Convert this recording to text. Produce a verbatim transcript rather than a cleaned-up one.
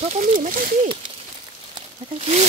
พ่อมีมาทั้งที่ มาทั้งที่